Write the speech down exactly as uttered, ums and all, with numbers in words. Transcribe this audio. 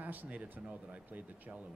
Fascinated to know that I played the cello.